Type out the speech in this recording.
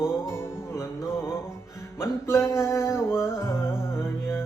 ละนอ มันแปลว่าหยั